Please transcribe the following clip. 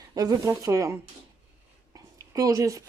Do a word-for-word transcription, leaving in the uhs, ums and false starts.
Wypracują. Tu już jest.